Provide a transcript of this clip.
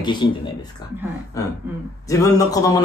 下品じゃないですか。はい。うん。うん。自分の子供。